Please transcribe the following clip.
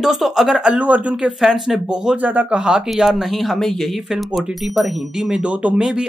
दोस्तों अगर अल्लू अर्जुन के फैंस ने बहुत ज्यादा कहा कि यार नहीं हमें यही फिल्म OTT पर हिंदी में दो, तो मे भी।